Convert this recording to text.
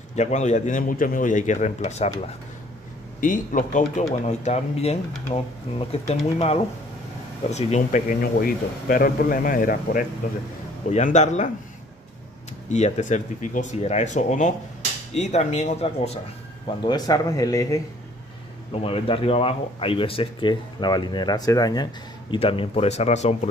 Ya cuando ya tiene mucho, amigos, ya hay que reemplazarla. Y los cauchos, bueno, ahí están bien, no es que estén muy malos, pero sí tiene un pequeño huequito. Pero el problema era por esto. Entonces voy a andarla y ya te certifico si era eso o no. Y también otra cosa, cuando desarmes el eje, lo mueves de arriba abajo, hay veces que la balinera se daña y también por esa razón, por